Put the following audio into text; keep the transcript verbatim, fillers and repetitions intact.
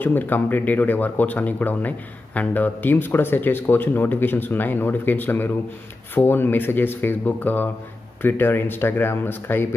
మీరు complete day to day workouts అన్నీ కూడా ఉన్నాయి. అండ్ థీమ్స్ కూడా సెట్ చేసుకోవచ్చు. నోటిఫికేషన్స్ ఉన్నాయి. నోటిఫికేషన్స్లో మీరు phone, messages, Facebook, Twitter, Instagram, Skype.